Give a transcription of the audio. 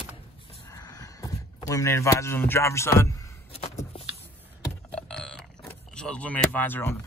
Illuminated visors on the driver's side. As well as illuminated visor on the